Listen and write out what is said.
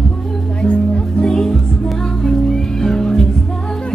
Please now.